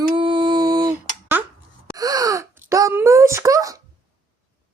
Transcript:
Там мишка?